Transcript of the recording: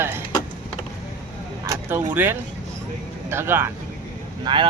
आता उरेल ढगान नाही.